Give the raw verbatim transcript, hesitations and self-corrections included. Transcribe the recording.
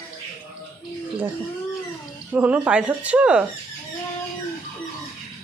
দেখো, হনু পায়ে ধরছো?